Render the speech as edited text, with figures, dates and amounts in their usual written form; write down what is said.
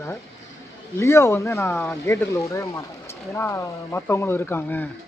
Leo வந்து நான் கேட்டுக்குள்ளே விடவே மாட்டேன். ஏன்னா மற்றவங்களும் இருக்காங்க.